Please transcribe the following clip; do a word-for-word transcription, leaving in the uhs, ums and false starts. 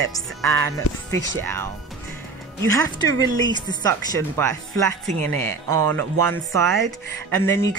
And fish it out. You have to release the suction by flattening it on one side, and then you